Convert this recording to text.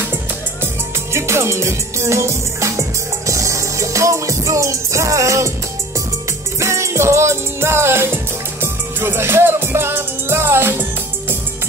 You're coming through. You're always on time, day or night. You're the head of my life.